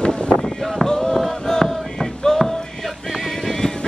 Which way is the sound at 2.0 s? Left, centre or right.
Centre.